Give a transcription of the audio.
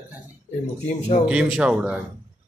ایہہ مقیم شاہ۔ مقیم شاہ اڑا ہے۔